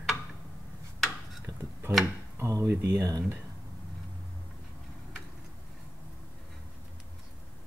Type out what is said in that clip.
Got the pipe all the way to the end.